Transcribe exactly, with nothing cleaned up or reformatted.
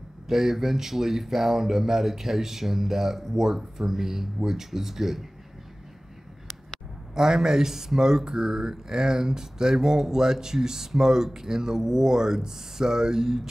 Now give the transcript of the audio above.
They eventually found a medication that worked for me, which was good. I'm a smoker, and they won't let you smoke in the wards, so you